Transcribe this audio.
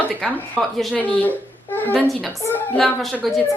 Spotykam, bo jeżeli Dentinox dla Waszego dziecka.